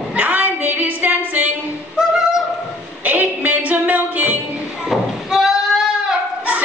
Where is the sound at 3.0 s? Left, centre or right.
Right.